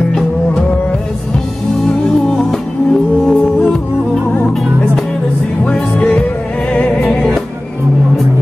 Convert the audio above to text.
You're as smooth as Tennessee whiskey.